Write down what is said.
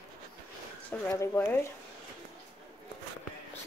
So I'm really worried.